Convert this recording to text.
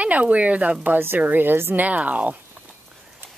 I know where the buzzer is now.